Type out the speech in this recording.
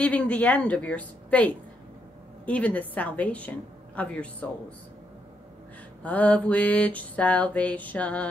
The end of your faith, even the salvation of your souls. Of which salvation